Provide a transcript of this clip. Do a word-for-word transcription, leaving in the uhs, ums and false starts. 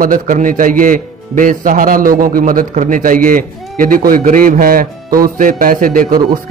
मदद करनी चाहिए, बेसहारा लोगों की मदद करनी चाहिए। यदि कोई गरीब है तो उससे पैसे देकर उसकी।